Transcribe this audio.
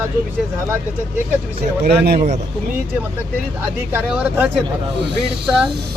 जो विषय झाला त्याच्यात एकच विषय होता की तुम्ही जे म्हणता तरी अधिकाऱ्यावर धस येते बीडचा.